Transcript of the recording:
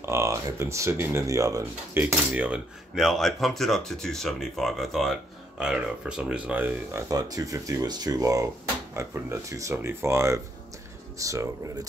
Have been sitting in the oven, baking in the oven. Now, I pumped it up to 275. I thought, I don't know, for some reason I thought 250 was too low. I put it at 275. So we're going to